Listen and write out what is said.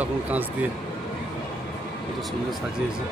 তখন কাঁচ দিয়ে কত সুন্দর সাজিয়েছে।